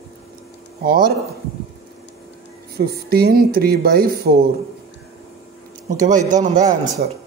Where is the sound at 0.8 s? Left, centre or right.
Right.